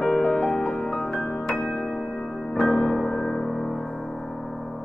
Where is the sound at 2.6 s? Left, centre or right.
Centre.